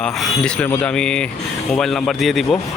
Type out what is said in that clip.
ডিসপ্লের মধ্যে আমি মোবাইল নাম্বার দিয়ে দিব।